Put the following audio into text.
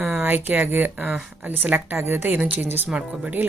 ಆಯ್ಕೆಯಾಗಿ ಅಲ್ಲಿ ಸೆಲೆಕ್ಟ್ ಆಗಿರುತ್ತೆ, ಏನೂ ಚೇಂಜಸ್ ಮಾಡ್ಕೋಬೇಡಿ.